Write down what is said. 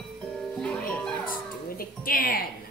Okay, let's do it again.